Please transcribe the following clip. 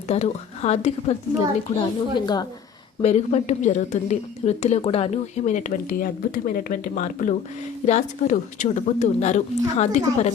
ఆర్థిక పరిస్థితులన్నీ కూడా అనూహ్యంగా మెరుగుపడటం జరుగుతుంది. వృత్తిలో కూడా అనూహ్యమైనటువంటి అద్భుతమైనటువంటి మార్పులు రాశివారు చూడబోతూ ఉన్నారు. ఆర్థిక పరంగా.